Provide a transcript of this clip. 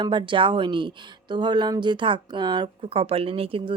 But যাওয়া হয়নি। তো ভাবলাম যে থাক, আর কপালে নেই, কিন্তু।